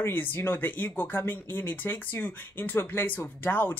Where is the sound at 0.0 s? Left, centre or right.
Left.